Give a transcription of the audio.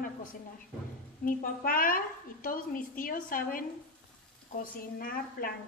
A cocinar. Mi papá y todos mis tíos saben cocinar, planchar.